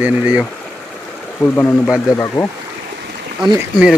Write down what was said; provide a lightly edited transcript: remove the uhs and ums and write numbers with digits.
यहाँनिर यो पुल बनाउनु बाध्य भएको। अनि मेरो।